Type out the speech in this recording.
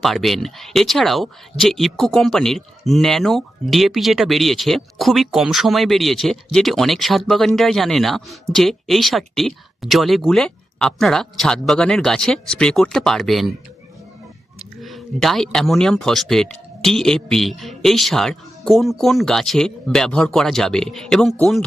পারবেন। এছাড়াও যে ইফকো কোম্পানির ন্যানো ডিএপি যেটা বেরিয়েছে, খুবই কম সময়ে বেরিয়েছে, যেটি অনেক ছাদ বাগানিরাই জানে না যে এই সারটি জলে গুলে আপনারা ছাদ বাগানের গাছে স্প্রে করতে পারবেন। Di ammonium phosphate TAP এই সার কোন কোন গাছে ব্যবহার করা যাবে এবং কোন